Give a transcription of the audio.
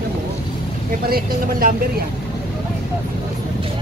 Eh, parehas lang naman number yan.